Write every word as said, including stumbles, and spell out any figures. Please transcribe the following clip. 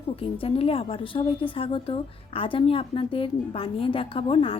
Cooking চ্যানেলে আবারও সবাইকে স্বাগত। আজ আমি আপনাদের বানিয়ে দেখাবো।